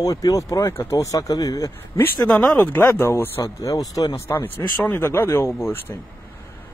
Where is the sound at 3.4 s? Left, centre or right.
Left.